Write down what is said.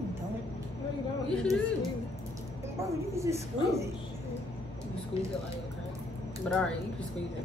Don't. No, you don't. You should do. Bro, you can just squeeze it. You squeeze it like, okay. But all right, you can squeeze it.